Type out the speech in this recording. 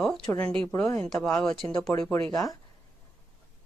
చూడండి ఇప్పుడు ఎంత బాగా వచ్చిందో పొడి పొడిగా.